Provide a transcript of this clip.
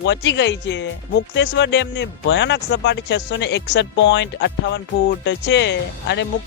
પહોંચી ગઈ છે. મુક્તેશ્વર ડેમની ભયાનક સપાટી 661.58 ફૂટ છે અને.